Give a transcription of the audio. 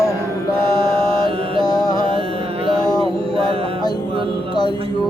লা ইলাহা ইল্লা হুয়াল হাইয়ুল কাইয়্যুম।